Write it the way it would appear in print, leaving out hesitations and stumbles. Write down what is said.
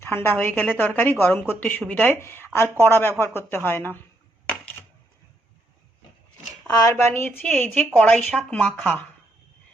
ঠান্ডা হয়ে গেলে তরকারি গরম করতে সুবিধা হয়, আর কড়া ব্যবহার করতে হয় না। আর বানিয়েছি এই যে কড়াই শাক মাখা।